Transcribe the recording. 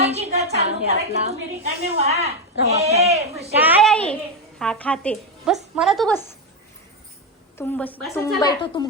चालू करा की तुम्ही रिकामे व्हा. रवा फ्राय. काय आई? हा खाते. बस मला तू बस, तुम बस, तुम बैठो तुम.